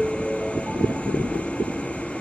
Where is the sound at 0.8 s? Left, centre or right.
Left.